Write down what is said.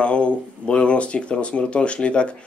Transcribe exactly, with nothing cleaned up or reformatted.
Snahou bojovnosti, kterou jsme do toho šli, tak.